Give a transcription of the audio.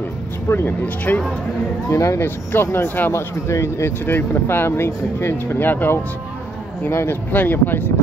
It's brilliant, it's cheap. You know, there's God knows how much to do for the family, for the kids, for the adults. You know, there's plenty of places to